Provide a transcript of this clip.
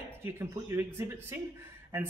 You can put your exhibits in, and